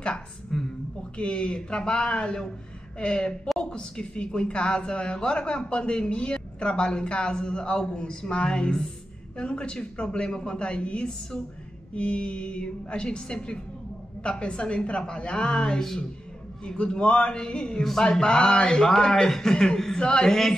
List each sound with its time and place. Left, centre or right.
0.5 s speech: centre
1.1 s a woman's voice: left